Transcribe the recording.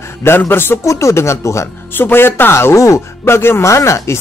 dan bersekutu dengan Tuhan, supaya tahu bagaimana.